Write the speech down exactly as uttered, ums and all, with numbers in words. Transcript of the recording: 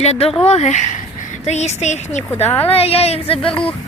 Для дороги, то їсти їх нікуди, але я їх заберу.